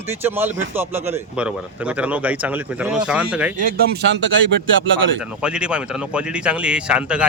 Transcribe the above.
माल भेटतो आपल्याकडे. बरोबर. तर मित्रांनो, गाई चांगली आहेत मित्रांनो, शांत गाई. एकदम शांत गाई भेटते आपल्याकडे. मित्रांनो, क्वालिटी पहा मित्रांनो, क्वालिटी चांगली आहे, शांत गाय.